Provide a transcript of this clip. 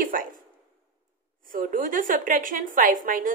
5. So do the subtraction, 5 minus